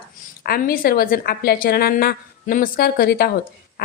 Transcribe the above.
आम्ही सर्वजण आपल्या चरणांना नमस्कार करीत आहोत.